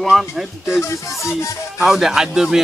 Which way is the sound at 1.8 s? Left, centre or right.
Centre.